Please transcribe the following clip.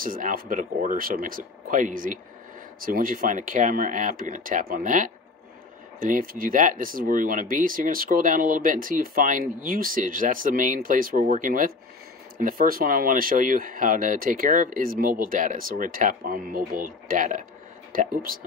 This is in alphabetical order, so it makes it quite easy. So once you find the camera app, you're going to tap on that. And if you do that, this is where you want to be. So you're going to scroll down a little bit until you find usage. That's the main place we're working with. And the first one I want to show you how to take care of is mobile data. So we're going to tap on mobile data. Tap, oops,